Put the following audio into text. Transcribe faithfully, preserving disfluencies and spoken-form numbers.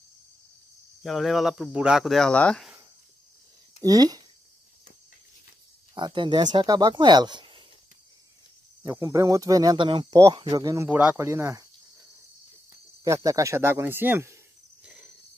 E ela leva lá pro buraco dela lá. E a tendência é acabar com elas. Eu comprei um outro veneno também, um pó. Joguei num buraco ali na perto da caixa d'água lá em cima.